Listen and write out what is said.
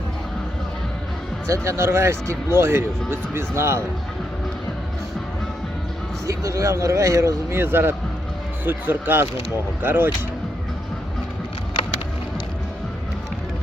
Це для норвезьких блогерів, щоб ви собі знали. Всі, хто живе в Норвегії, розуміє зараз суть сарказму мого. Коротше.